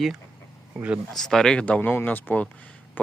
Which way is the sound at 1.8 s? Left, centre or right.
Left.